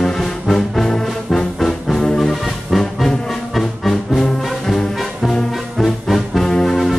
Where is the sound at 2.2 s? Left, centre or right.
Centre.